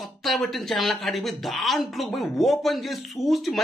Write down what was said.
కొత్తగా పెట్టిన ఛానల్ కాడికి పోయి దాంట్లో పోయి ఓపెన్ చేసి చూసి.